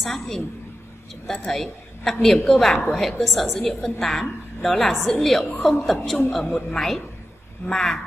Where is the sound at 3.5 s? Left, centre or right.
Centre.